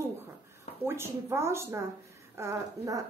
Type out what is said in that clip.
Очень важно на